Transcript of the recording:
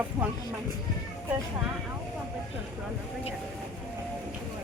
ห่วงทำไม เธอช้าเอาความเป็นส่วนตัวเราก็อยาก